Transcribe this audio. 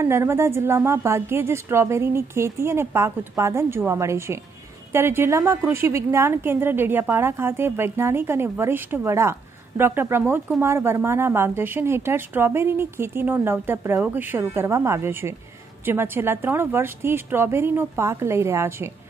નર્મદા જિલ્લામાં ભાગ્યે જ સ્ટ્રોબેરીની ખેતી અને પાક ઉત્પાદન જોવા મળે છે, ત્યારે જિલ્લામાં કૃષિ વિજ્ઞાન કેન્દ્ર ડેડિયાપાડા ખાતે વૈજ્ઞાનિક અને વરિષ્ઠ વડા ડોક્ટર પ્રમોદકુમાર વર્માના માર્ગદર્શન હેઠળ સ્ટ્રોબેરીની ખેતીનો નવતર પ્રયોગ શરૂ કરવામાં આવ્યો છે, જેમાં છેલ્લા 3 વર્ષથી સ્ટ્રોબેરીનો પાક લઈ રહ્યા છે.